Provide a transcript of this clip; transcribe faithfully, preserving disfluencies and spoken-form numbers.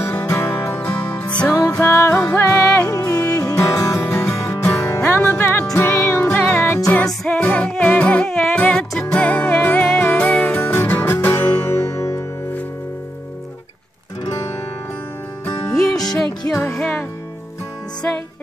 So far away. I'm a bad dream that I just had today. You shake your head and say.